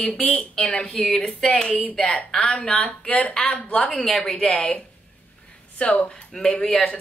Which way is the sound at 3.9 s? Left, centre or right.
Centre.